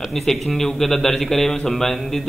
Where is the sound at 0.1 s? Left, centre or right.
Centre.